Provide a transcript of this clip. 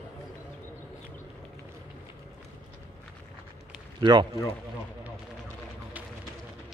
Jo.